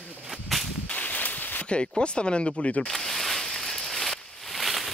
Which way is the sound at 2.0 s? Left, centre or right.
Left.